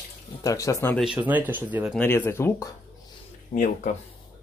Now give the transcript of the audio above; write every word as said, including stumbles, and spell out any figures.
Так, сейчас надо еще, знаете, что сделать? Нарезать лук мелко.